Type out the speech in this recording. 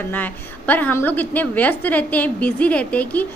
करना है, पर हम लोग इतने व्यस्त रहते हैं, बिजी रहते हैं कि।